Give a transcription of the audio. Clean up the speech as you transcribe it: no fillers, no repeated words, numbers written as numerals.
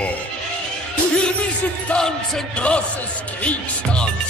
Wir müssen tanzen, Rosses Kriegstanz.